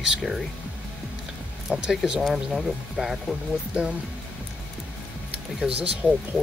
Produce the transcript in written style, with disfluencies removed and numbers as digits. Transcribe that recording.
Scary. I'll take his arms and I'll go backward with them, because this whole